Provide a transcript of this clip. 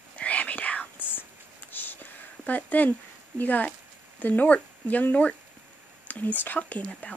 They're hand-me-downs. But then you got the Nort, young Nort, and he's talking about